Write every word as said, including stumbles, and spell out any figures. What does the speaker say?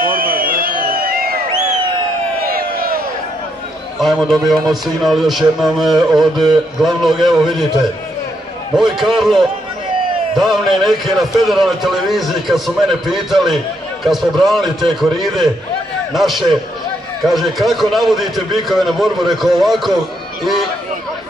Ajmo, dobijamo signal još jednom od glavnog, evo vidite. Moj Karlo, davne neke na federalnoj televiziji, kad su mene pitali, kad smo branili te koride naše, kaže kako navodite bikove na borbu, rekao ovako i